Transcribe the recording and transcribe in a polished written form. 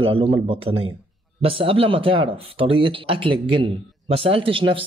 العلوم الباطنية. بس قبل ما تعرف طريقة قتل الجن، ما سألتش نفسك؟